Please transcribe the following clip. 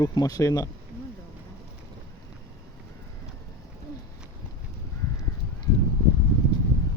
Рух машина. Ну добре.